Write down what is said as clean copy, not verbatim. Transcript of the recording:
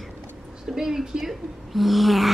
Is the baby cute? Yeah.